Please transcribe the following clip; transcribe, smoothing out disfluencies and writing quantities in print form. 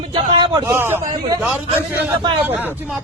तुमच्या पाया पडतो. ठीक आहे? दारू आम्ही तुमच्या पाया पडतो. तुमची.